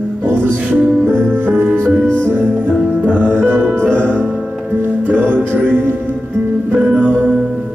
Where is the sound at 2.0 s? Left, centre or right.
Left.